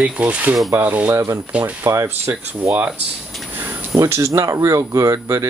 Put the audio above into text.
Equals to about 11.56 watts, which is not real good, but